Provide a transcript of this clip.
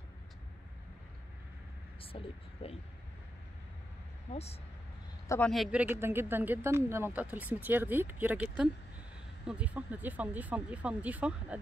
الصليب باين. خلاص. طبعا هي كبيرة جدا جدا جدا، منطقة ال cimetière دي كبيرة جدا، نظيفة نظيفة نظيفة نظيفة نظيفة على قد.